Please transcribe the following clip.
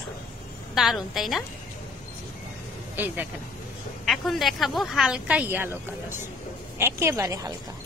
দারুণ, তাই না? এই দেখেন, এখন দেখাবো হালকা ইয়েলো কালার, একেবারে হালকা।